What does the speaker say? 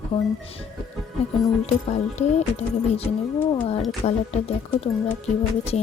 এখন উল্টে পাল্টে এটাকে ভেজে নেব। আর কালারটা দেখো তোমরা কীভাবে চেঞ্জ।